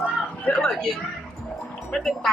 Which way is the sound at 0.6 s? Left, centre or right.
Centre.